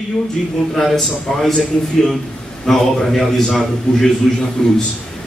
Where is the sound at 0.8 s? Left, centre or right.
Centre.